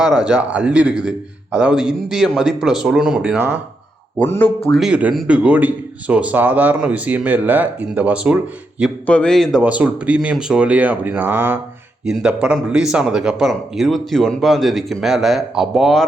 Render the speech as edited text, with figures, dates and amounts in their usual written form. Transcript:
மகாராஜா அள்ளி இருக்குது. அதாவது இந்திய மதிப்பில் சொல்லணும் அப்படின்னா 1.2 கோடி. ஸோ சாதாரண விஷயமே இல்லை இந்த வசூல். இப்போவே இந்த வசூல் ப்ரீமியம் ஷோலேயே அப்படின்னா இந்த படம் ரிலீஸ் ஆனதுக்கப்புறம் 29ஆம் தேதிக்கு மேலே அபார.